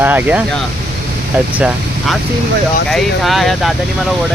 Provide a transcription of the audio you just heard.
हा क्या? अच्छा. काही हा, या दादानी मला.